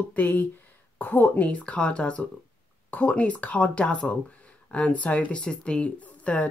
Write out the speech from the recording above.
The Courtney's Kardazzle, and so this is the third